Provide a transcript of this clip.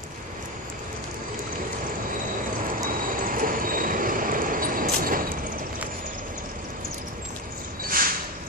(no speech)